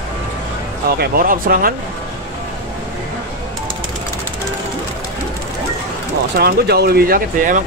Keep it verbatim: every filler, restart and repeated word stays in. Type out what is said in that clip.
Oke, power up serangan. Oh, serangan gue jauh lebih sakit sih. Emang.